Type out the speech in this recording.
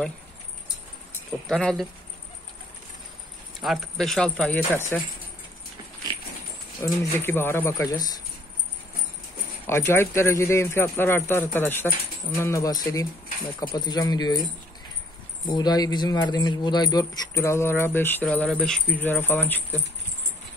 Toptan aldım. Artık 5-6 ay yeterse önümüzdeki bahara bakacağız. Acayip derecede yem fiyatları arttı arkadaşlar. Ondan da bahsedeyim ve kapatacağım videoyu. Buğday, bizim verdiğimiz buğday 4,5 liralara, 5 liralara, 500 lira falan çıktı.